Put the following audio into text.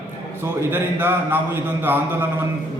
So ಇದರಿಂದ ನಾವು ಇದೊಂದು ಆಂದೋಲನವನ್ನು.